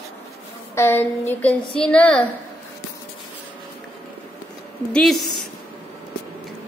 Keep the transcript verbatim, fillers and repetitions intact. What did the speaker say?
And you can see na this.